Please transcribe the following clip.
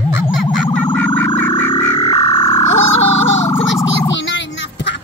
Oh, too much dancing and not enough popping.